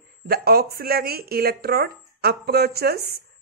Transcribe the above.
The auxiliary electrode approaches